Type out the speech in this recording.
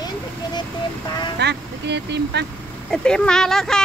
ไปกินไอติมปะ ไปกินไอติมปะ ไอติมมาแล้วค่ะ